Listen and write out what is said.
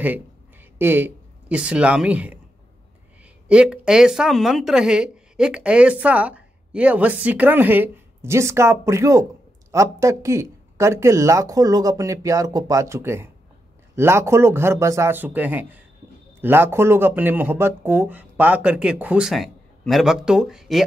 है, ये इस्लामी है। एक ऐसा मंत्र है, एक ऐसा ये वशीकरण है जिसका प्रयोग अब तक की करके लाखों लोग अपने प्यार को पा चुके हैं, लाखों लोग घर बसा चुके हैं, लाखों लोग अपने मोहब्बत को पा करके खुश हैं। मेरे भक्तों, ये।